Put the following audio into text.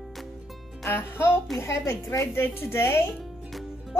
I hope you have a great day today.